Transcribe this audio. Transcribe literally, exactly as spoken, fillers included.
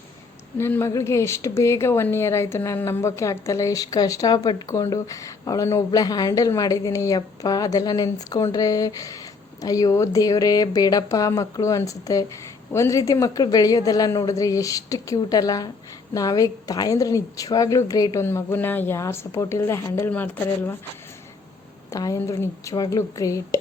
ನನ್ನ ಮಗಳಿಗೆ ಎಷ್ಟು ಬೇಗ ಒನ್ ಇಯರ್ ಆಯಿತು, ನಾನು ನಂಬೋಕ್ಕೆ ಆಗ್ತಾಯಿಲ್ಲ. ಎಷ್ಟು ಕಷ್ಟಪಟ್ಕೊಂಡು ಅವಳನ್ನು ಒಬ್ಬಳೇ ಹ್ಯಾಂಡಲ್ ಮಾಡಿದ್ದೀನಿ. ಯಪ್ಪ, ಅದೆಲ್ಲ ನೆನೆಸ್ಕೊಂಡ್ರೆ ಅಯ್ಯೋ ದೇವರೇ, ಬೇಡಪ್ಪ ಮಕ್ಕಳು ಅನಿಸುತ್ತೆ. ಒಂದು ರೀತಿ ಮಕ್ಕಳು ಬೆಳೆಯೋದೆಲ್ಲ ನೋಡಿದ್ರೆ ಎಷ್ಟು ಕ್ಯೂಟಲ್ಲ. ನಾವೇ ತಾಯಂದ್ರೆ ನಿಜವಾಗ್ಲೂ ಗ್ರೇಟ್. ಒಂದು ಮಗುನ ಯಾರು ಸಪೋರ್ಟ್ ಇಲ್ಲದೆ ಹ್ಯಾಂಡಲ್ ಮಾಡ್ತಾರೆ ಅಲ್ವಾ, ತಾಯಂದರು ನಿಜವಾಗ್ಲೂ ಗ್ರೇಟ್.